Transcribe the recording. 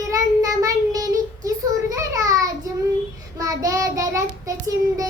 പിറന്ന മണ്ണെനിക്ക് സ്വർഗരാജ്യം, മതേതരത്വ ചിന്ത.